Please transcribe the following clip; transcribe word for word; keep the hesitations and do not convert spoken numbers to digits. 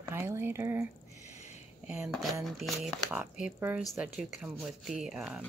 Highlighter. And then the plot papers that do come with the um,